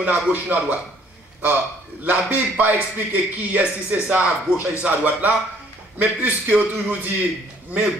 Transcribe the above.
À gauche, à droite. La Bible pas expliqué qui est, si c'est ça à gauche, si c'est ça à droite là, mais puisque yo toujours dit, mais.